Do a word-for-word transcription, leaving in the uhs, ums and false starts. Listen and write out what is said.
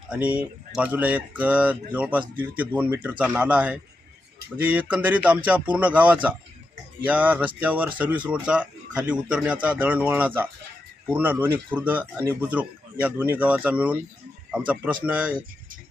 आणि बाजूला एक अ, जवळपास दीड ते दोन मीटरचा नाला आहे. म्हणजे एकंदरीत आमच्या पूर्ण गावाचा या रस्त्यावर सर्व्हिस रोडचा खाली उतरण्याचा, दळणवळणाचा, पूर्ण लोणी खुर्द आणि बुद्रुक या दोन्ही गावाचा मिळून आमचा प्रश्न.